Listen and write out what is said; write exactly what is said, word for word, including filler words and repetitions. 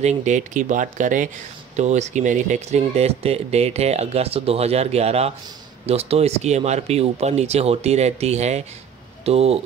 Date की बात करें तो इसकी मैन्युफैक्चरिंग डेट है अगस्त दो हज़ार ग्यारह। दोस्तों, इसकी M R P ऊपर नीचे होती रहती है, तो।